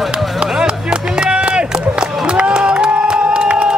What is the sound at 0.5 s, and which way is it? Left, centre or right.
Run, right.